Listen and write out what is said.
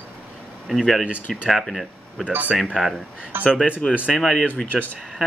And you've got to just keep tapping it with that same pattern. So basically the same idea as we just